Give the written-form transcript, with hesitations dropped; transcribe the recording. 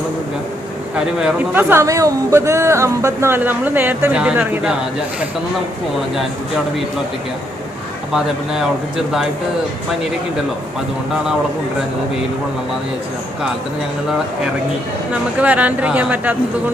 ഒന്നുമില്ല. കാര്യം വേറെ ഇപ്പൊ സമയം 9:54. നമ്മൾ നേരത്തെ വീട്ടിൽ നിന്ന് ഇറങ്ങിയതാ. പെട്ടെന്ന് നമുക്ക് പോകണം. ജാൻകുട്ടി അവിടെ വീട്ടിലൊറ്റയ്ക്കാ. അപ്പോൾ അതേപോലെ അവൾക്ക് ചെറുതായിട്ട് പനീരൊക്കെ ഉണ്ടല്ലോ, അപ്പോൾ അതുകൊണ്ടാണ് അവളെ കൊണ്ടുവരാഞ്ഞത്, വെയിൽ കൊള്ളണ്ടെന്ന് വിചാരിച്ചത്. അപ്പോൾ കാലത്തിന് ഞങ്ങൾ ഇറങ്ങി. നമുക്ക് വരാണ്ടിരിക്കാൻ പറ്റാത്തത്.